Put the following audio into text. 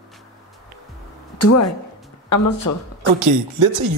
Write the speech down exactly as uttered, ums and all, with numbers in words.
Do I? I'm not sure. Okay, let's say you.